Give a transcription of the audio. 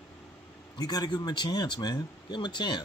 You got to give him a chance, man. Give him a chance.